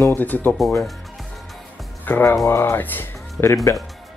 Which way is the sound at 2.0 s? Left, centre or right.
Left.